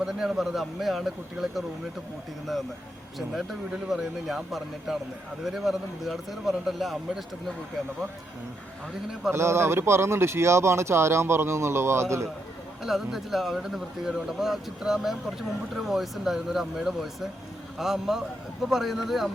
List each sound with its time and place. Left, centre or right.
0.0 s speech: centre
3.8 s speech: centre
9.3 s speech: right
12.8 s speech: centre